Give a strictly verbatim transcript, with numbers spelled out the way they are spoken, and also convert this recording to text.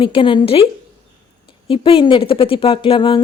மிக்க நன்றி. இப்போ இந்த இடத்த பற்றி பார்க்கலாம் வாங்க.